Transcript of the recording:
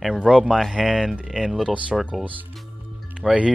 and rub my hand in little circles. Right here.